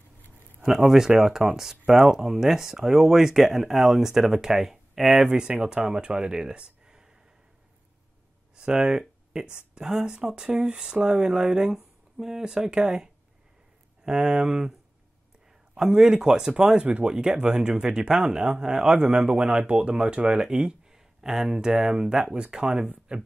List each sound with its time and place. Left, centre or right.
0.7 s speech: centre
5.9 s speech: right
8.5 s speech: right